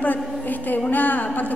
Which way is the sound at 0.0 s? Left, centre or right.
Left.